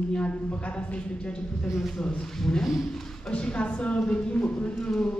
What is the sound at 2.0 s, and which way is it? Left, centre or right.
Speech, centre.